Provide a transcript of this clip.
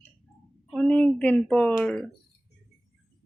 অনেক দিন পর।